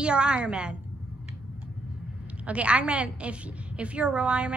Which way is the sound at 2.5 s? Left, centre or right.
Centre.